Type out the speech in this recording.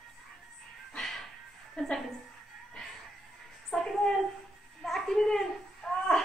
10 seconds. Suck it in. Vacuum it in. Ah.